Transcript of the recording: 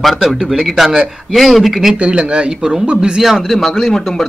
படத்தை விட்டு விலகிட்டாங்க. ஏன் எதுக்குன்னே தெரியலங்க. இப்போ ரொம்ப பிஸியா வந்துட்டு மகளிர் மட்டும்.